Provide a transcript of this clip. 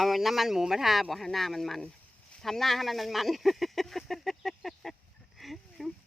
เอาน้ำมันหมูมาทาบอกให้หน้ามันมันทำหน้าให้มันมันมัน